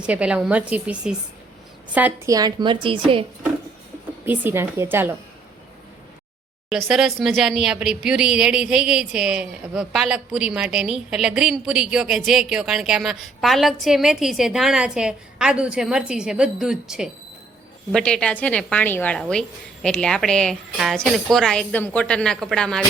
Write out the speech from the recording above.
છે. પહેલાં હું મરચી પીસીશ. 7થી 8 મરચી છે, પીસી નાખીએ. ચાલો ચાલો, સરસ મજાની આપણી પ્યુરી રેડી થઈ ગઈ છે પાલક પૂરી માટેની. એટલે ગ્રીન પૂરી કયો કે જે કયો, કારણ કે આમાં પાલક છે, મેથી છે, ધાણા છે, આદુ છે, મરચી છે, બધું જ છે. બટેટા છે ને પાણીવાળા હોય, એટલે આપણે આ છે ને કોરા એકદમ કોટનના કપડામાં આવી.